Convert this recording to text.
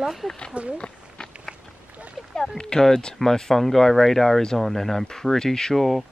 Love the colours. Good, my fungi radar is on and I'm pretty sure